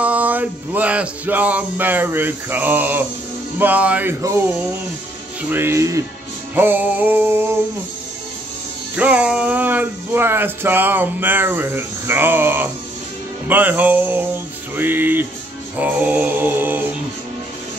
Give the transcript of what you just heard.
God bless America, my home, sweet home. God bless America, my home, sweet home.